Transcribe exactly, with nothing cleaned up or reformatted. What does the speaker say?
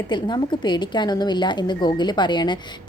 നമുക്ക് പേടിക്കാനൊന്നുമില്ല എന്ന് ഗോകുൽ പറയാണ്.